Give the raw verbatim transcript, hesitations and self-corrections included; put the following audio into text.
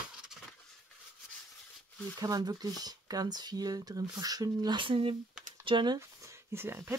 Hier kann man wirklich ganz viel drin verschwinden lassen in dem Journal. Hier ist wieder ein